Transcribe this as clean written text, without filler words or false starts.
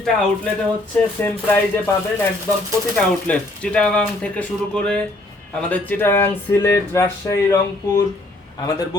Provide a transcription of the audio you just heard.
আউটলেটে হচ্ছে সেম প্রাইজে পাবেন একদম প্রতিটা আউটলেট, চিটাগাং থেকে শুরু করে আমাদের চিটাগাং, সিলেট, রাজশাহী, রংপুর, আমাদের।